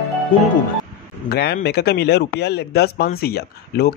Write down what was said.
කුංකුම gram එකක මිල රුපියල් 1500ක්. ලෝකයේ.